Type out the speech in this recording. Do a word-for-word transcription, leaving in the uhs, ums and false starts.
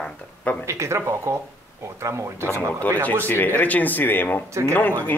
Vabbè. E che tra poco, o tra molto, insomma, tra molto recensire, recensiremo. Non